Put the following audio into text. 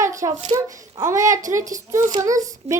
yaptım. Ama eğer trade istiyorsanız.